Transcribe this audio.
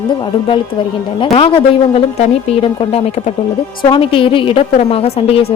அருள்பாலித்து வருகின்றனர். நாக தெய்வங்களும் தனி பீடம் கொண்டு அமைக்கப்பட்டுள்ளது. சுவாமிக்கு இரு இடப்புறமாக சண்டிகேஸ்வரர்.